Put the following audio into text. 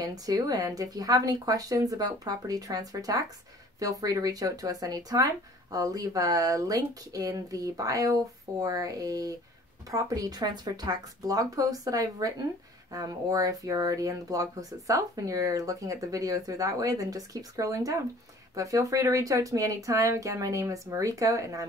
Into, and if you have any questions about property transfer tax, feel free to reach out to us anytime. I'll leave a link in the bio for a property transfer tax blog post that I've written, or if you're already in the blog post itself and you're looking at the video through that way, then just keep scrolling down. But feel free to reach out to me anytime. Again, my name is Marika, and I'm